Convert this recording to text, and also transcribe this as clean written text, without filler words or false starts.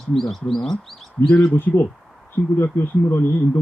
있습니다. 그러나 미래를 보시고 신구대학교 식물원이